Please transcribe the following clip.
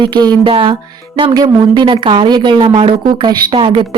ಯಿಂದ ನಮ್ಗೆ ಮುಂದಿನ ಕಾರ್ಯಗಳನ್ನ ಮಾಡೋಕ್ಕೂ ಕಷ್ಟ ಆಗುತ್ತೆ.